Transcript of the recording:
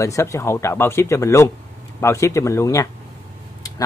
Bên shop sẽ hỗ trợ bao ship cho mình luôn, bao ship cho mình luôn nha.